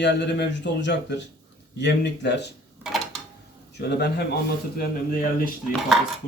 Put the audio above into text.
Yerleri mevcut olacaktır. Yemlikler. Şöyle ben hem anlatırken hem de yerleştireyim. Kafesi.